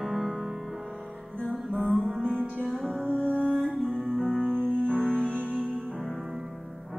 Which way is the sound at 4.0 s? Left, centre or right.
Centre.